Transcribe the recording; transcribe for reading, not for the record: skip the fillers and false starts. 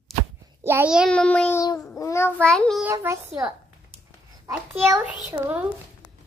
E aí a mamãe não vai me levar aqui, ó. Aqui é o chão.